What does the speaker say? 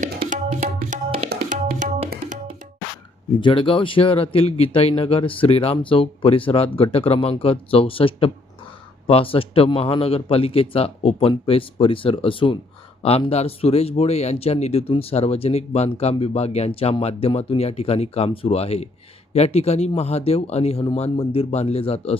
जळगाव शहरातील गीताईनगर श्रीराम चौक परिसरात गट क्रमांक 64-65 महानगरपालिकेचा ओपन स्पेस परिसर असून आमदार सुरेश भोळे यांच्या निधीतून सार्वजनिक बांधकाम विभाग यांच्या माध्यमातून या ठिकाणी काम सुरू आहे. या ठिकाणी महादेव आणि हनुमान मंदिर बांधले जात.